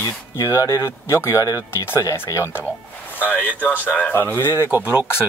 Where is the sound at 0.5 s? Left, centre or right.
Left.